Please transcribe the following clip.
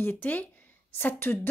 Ça te